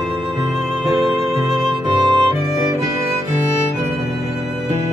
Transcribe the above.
(no speech)